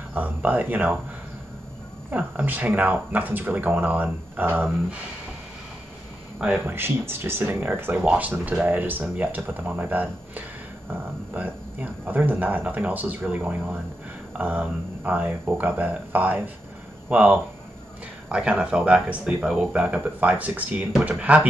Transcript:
But, you know, yeah, I'm just hanging out. Nothing's really going on. I have my sheets just sitting there because I washed them today. I just am yet to put them on my bed. But yeah, other than that, nothing else is really going on. I woke up at 5. Well, I kind of fell back asleep. I woke back up at 5:16, which I'm happy.